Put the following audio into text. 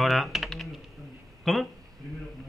Ahora. ¿Cómo?